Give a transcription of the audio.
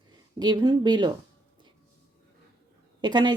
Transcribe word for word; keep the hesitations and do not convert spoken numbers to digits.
given below. এখানে।